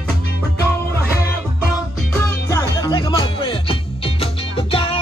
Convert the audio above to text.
We're gonna have a funky good time. Let's take 'em out, Fred. The guy.